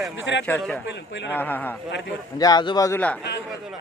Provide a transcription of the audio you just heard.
अच्छा, हां हां हां म्हणजे आजूबाजूला.